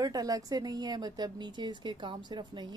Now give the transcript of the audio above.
अलग से नहीं है, मतलब नीचे इसके काम सिर्फ नहीं।